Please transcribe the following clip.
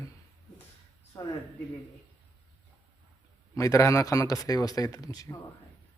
Solar दिलेली आहे. मग इथं राहणं खाणं कसं आहे व्यवस्था इथं तुमची? हो, आहे.